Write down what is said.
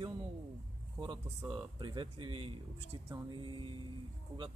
Хората са приветливи, общителни. Когато